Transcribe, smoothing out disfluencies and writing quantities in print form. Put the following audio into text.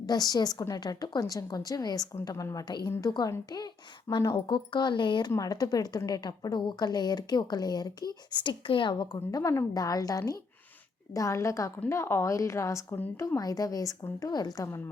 Dust చేసుకునేటట్టు కొంచెం కొంచెం వేసుకుంటాం అనమాట. ఎందుకంటే మనం ఒక్కొక్క లేయర్ మడత పెడుతుండేటప్పుడు ఒక లేయర్కి ఒక లేయర్కి స్టిక్ అవ్వకుండా మనం డాల్డా కాకుండా ఆయిల్ రాసుకుంటూ మైదా వేసుకుంటూ వెళ్తామన్నమాట.